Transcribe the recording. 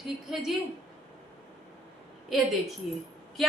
ठीक है जी। ये देखिए क्या।